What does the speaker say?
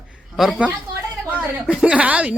ഉറപ്പാ? ആ.